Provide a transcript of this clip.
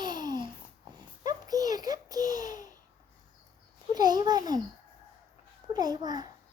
กับแก้ กับแก้ ผู้ใดวะนั่น ผู้ใดวะ